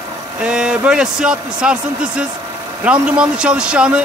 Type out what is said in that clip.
Böyle sıhhatli, sarsıntısız, randımanlı çalışacağını.